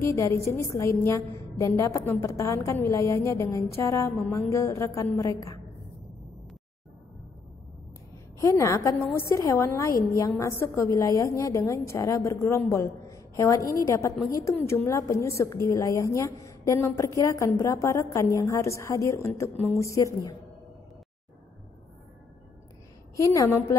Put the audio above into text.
Dari jenis lainnya dan dapat mempertahankan wilayahnya dengan cara memanggil rekan mereka. Hyena akan mengusir hewan lain yang masuk ke wilayahnya dengan cara bergerombol. Hewan ini dapat menghitung jumlah penyusup di wilayahnya dan memperkirakan berapa rekan yang harus hadir untuk mengusirnya. Hyena.